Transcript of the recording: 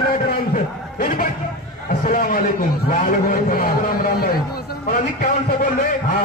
आराम से। इन पर अस्सलाम वालेकुम। वालेकुम अस्सलाम। राम राम भाई। और 5100 बोल रहे। हाँ।